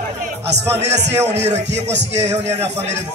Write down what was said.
As famílias se reuniram aqui, eu consegui reunir a minha família.